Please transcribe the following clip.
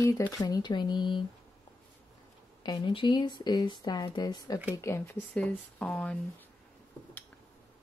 The 2020 energies is that there's a big emphasis on